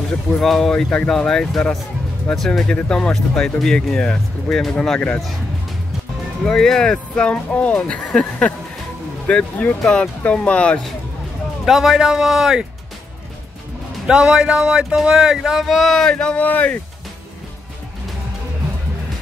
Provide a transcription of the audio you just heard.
Dobrze pływało i tak dalej. Zaraz zobaczymy, kiedy Tomasz tutaj dobiegnie. Spróbujemy go nagrać. No jest, sam on! Debiutant Tomasz. Dawaj, dawaj! Dawaj, dawaj, Tomek, dawaj, dawaj!